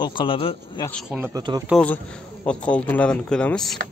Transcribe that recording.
Orqalari yaxshi holatda turibdi. Hozir orqa oldinlarini ko'ramiz.